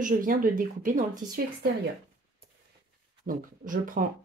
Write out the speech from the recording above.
Je viens de découper dans le tissu extérieur. Donc, je prends